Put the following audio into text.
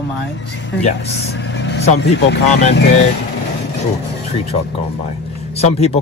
Much. Yes. Some people commented. Oh, tree truck going by. Some people